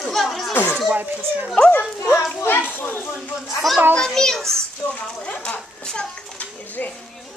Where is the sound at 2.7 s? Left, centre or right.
Left.